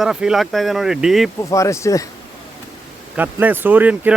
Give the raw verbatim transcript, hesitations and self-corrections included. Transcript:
ಥರ ಫೀಲ್ ಆಗ್ತಾ ಇದೆ ನೋಡಿ. ಡೀಪ್ ಫಾರೆಸ್ಟ್ ಇದೆ, ಕತ್ಲೆ, ಸೂರ್ಯನ ಕಿರಣ.